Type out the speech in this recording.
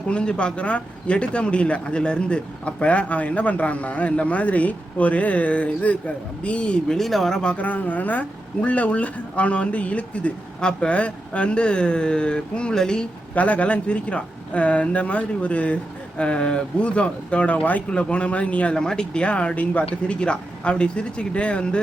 குனிஞ்சு பார்க்குறான், எடுக்க முடியல அதுலேருந்து. அப்போ அவன் என்ன பண்ணுறான்னா, இந்த மாதிரி ஒரு இது அப்படி வெளியில் வர பார்க்குறான். ஆனால் உள்ள உள்ள அவனை வந்து இழுக்குது. அப்போ வந்து பூங்குழலி கலகலன்னு சிரிக்கிறான். இந்த மாதிரி ஒரு பூதத்தோட வாய்க்குள்ளே போன மாதிரி நீ அதில் மாட்டிக்கிட்டியா அப்படின்னு பார்த்து சிரிக்கிறா. அப்படி சிரிச்சுக்கிட்டே வந்து.